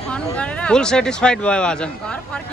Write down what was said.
Full satisfied भयो आज। घर।